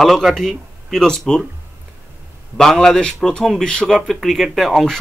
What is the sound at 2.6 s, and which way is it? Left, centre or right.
Speech, centre.